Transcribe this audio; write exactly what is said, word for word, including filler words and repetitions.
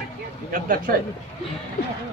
قدك شيء.